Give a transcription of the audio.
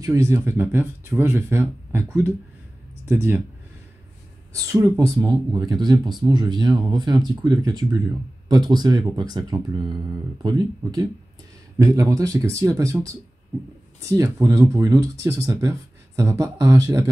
Sécuriser en fait ma perf, tu vois, je vais faire un coude, c'est-à-dire sous le pansement ou avec un deuxième pansement, je viens refaire un petit coude avec la tubulure. Pas trop serré pour pas que ça clampe le produit, ok? Mais l'avantage, c'est que si la patiente tire, pour une raison ou pour une autre, tire sur sa perf, ça va pas arracher la perf.